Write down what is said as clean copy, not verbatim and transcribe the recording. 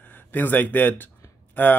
things like that.